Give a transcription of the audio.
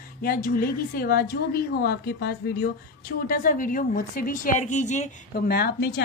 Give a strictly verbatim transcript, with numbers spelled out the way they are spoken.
या झूले की सेवा, जो भी हो आपके पास वीडियो, छोटा सा वीडियो मुझसे भी शेयर कीजिए, तो मैं अपने।